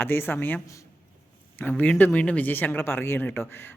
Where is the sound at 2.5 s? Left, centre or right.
Left.